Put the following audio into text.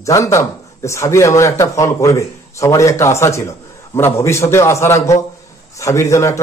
জানতাম যে সাবির এমন একটা ফল করবে, সবারই একটা আশা ছিল। আমরা ভবিষ্যতেও আশা রাখবো সাবির যেন একটা।